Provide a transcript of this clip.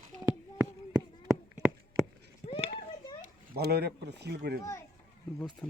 ভালো করে সিল করে দে। বস্তা।